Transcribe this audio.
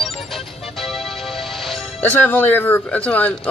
That's why I've only ever. That's why.